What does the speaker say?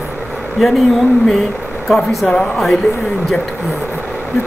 है, यानी उनमें काफ़ी सारा ऑयल इंजेक्ट किया जाता है।